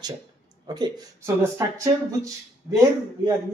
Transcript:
Okay, so the structure which where we are